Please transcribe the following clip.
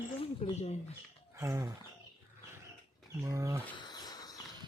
इकडे जॉईन. हां, मग.